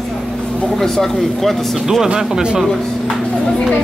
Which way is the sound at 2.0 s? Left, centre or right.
Right.